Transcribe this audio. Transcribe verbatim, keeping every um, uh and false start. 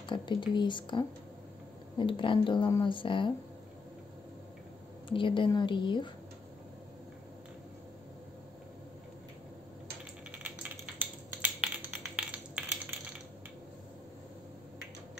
Підвіска від бренду Ламазе, єдиноріг.